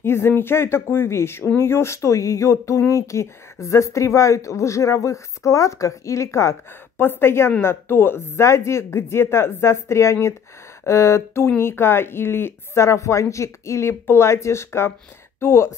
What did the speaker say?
И замечаю такую вещь. У нее что, ее туники застревают в жировых складках или как? Постоянно то сзади где-то застрянет туника или сарафанчик или платьишко, то